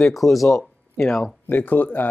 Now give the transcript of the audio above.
The occlusal, you know, the